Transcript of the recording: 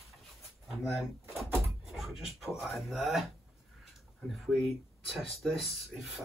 And then if we just put that in there, and if we test this, if